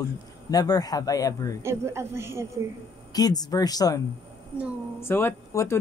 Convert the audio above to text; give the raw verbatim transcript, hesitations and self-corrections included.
Never Have I Ever. Ever, ever, ever. Kids version. No. So what what would